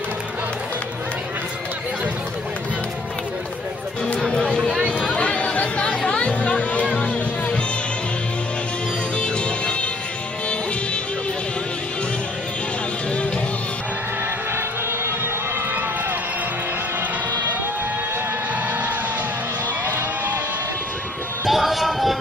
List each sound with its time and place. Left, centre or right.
4.4 s chatter: centre
5.1 s chatter: left
7.0 s music: left
9.2 s music: left
21.5 s a sound: centre